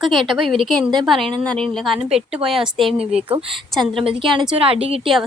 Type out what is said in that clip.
കേട്ടപ്പോൾ ഇവർക്ക് എന്ത് പറയണമെന്ന് അറിയുന്നില്ല. കാരണം പെട്ടുപോയ അവസ്ഥയായിരുന്നു ഇവർക്കും. ചന്ദ്രമതിക്കാണെച്ചാൽ ഒരു അടി കിട്ടിയ.